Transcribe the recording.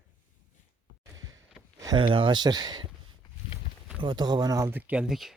Evet arkadaşlar. Otokovanı aldık geldik.